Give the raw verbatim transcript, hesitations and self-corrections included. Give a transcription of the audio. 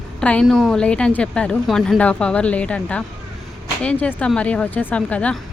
Train late అని చెప్పారు, one and half hour late అంట. ఏం చేస్తాం మరి, వచ్చేసాం కదా.